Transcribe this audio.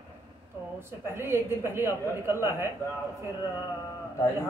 तो उससे पहले ही, एक दिन पहले ही आपको निकलना है। तो फिर। टाइम।